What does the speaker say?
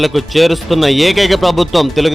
చేరుస్తున్న ఏకైక ప్రభుత్వం తెలుగు.